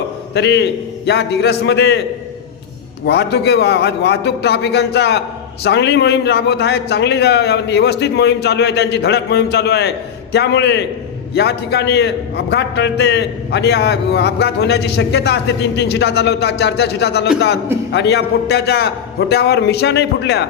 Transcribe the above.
तरी या दिग्रसमध्ये वाहतूक ट्रॅफिकांचा चांगली मोहीम राबवत आहे, चांगली व्यवस्थित मोहीम चालू आहे, त्यांची धडक मोहीम चालू आहे. त्यामुळे या ठिकाणी अपघात टळते आणि अपघात होण्याची शक्यता असते. तीन तीन सीटा चालवतात, चार चार सीटा चालवतात आणि या पोट्ट्याच्या होट्यावर मिशा नाही फुटल्या.